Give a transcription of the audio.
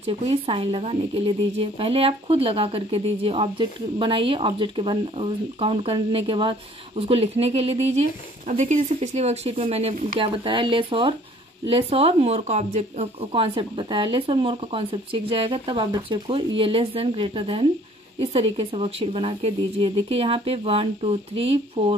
बच्चे को ये साइन लगाने के लिए दीजिए। पहले आप खुद लगा करके दीजिए, ऑब्जेक्ट बनाइए, ऑब्जेक्ट के बाद काउंट करने के बाद उसको लिखने के लिए दीजिए। अब देखिए जैसे पिछली वर्कशीट में मैंने क्या बताया, लेस और मोर का ऑब्जेक्ट कॉन्सेप्ट बताया। लेस और मोर का कॉन्सेप्ट सीख जाएगा तब आप बच्चे को ये less than greater than इस तरीके से वर्कशीट बना के दीजिए। देखिए यहाँ पे 1 2 3 4।